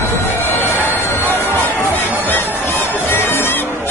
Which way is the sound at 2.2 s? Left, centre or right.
Left.